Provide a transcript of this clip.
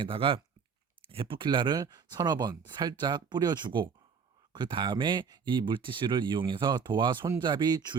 에다가 에프킬라를 서너 번 살짝 뿌려주고 그 다음에 이 물티슈를 이용해서 도어 손잡이